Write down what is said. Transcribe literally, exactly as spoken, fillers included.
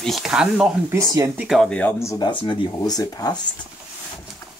Ich kann noch ein bisschen dicker werden, sodass mir die Hose passt.